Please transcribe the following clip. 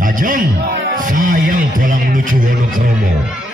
Tajam, sayang bola menuju Wonokromo.